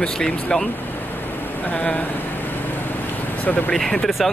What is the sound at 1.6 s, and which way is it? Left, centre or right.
Speech, left.